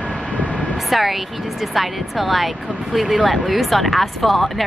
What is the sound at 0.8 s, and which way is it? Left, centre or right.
Speech, centre.